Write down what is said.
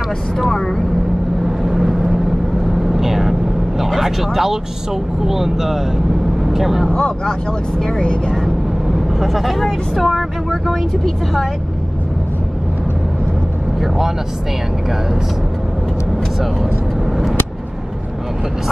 Have a storm. Yeah. No, actually, that looks so cool in the camera. Oh gosh, that looks scary again. Getting ready to storm, and we're going to Pizza Hut. You're on a stand, guys. So I'm going to put this.